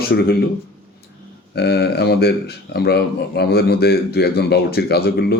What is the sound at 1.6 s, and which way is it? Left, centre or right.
Speech, left.